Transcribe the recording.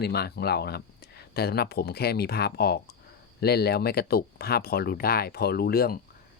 ริมาณของเรานะครับ แต่สำหรับผมแค่มีภาพออก เล่นแล้วไม่กระตุกภาพพอรู้ได้ พอรู้เรื่อง